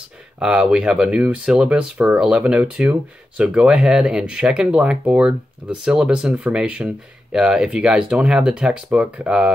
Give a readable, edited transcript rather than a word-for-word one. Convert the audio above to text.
We have a new syllabus for 1102, so go ahead and check in Blackboard the syllabus information. If you guys don't have the textbook,